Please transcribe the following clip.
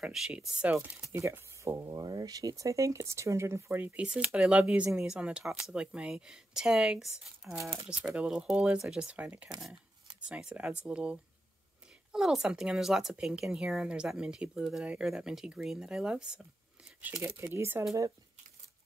Sheets. So you get 4 sheets, I think. It's 240 pieces, but I love using these on the tops of like my tags, just where the little hole is. I just find it kind of, it's nice. It adds a little something, and there's lots of pink in here, and there's that minty blue that I, or that minty green that I love, so should get good use out of it.